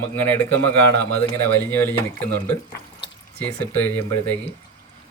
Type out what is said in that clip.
നമുക്കിങ്ങനെ എടുക്കുമ്പോൾ കാണാം അതിങ്ങനെ വലിഞ്ഞ് വലിഞ്ഞ് നിൽക്കുന്നുണ്ട്. ചീസ് ഇട്ട് കഴിയുമ്പോഴത്തേക്ക്.